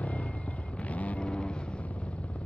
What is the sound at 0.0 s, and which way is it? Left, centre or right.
Vehicle, left.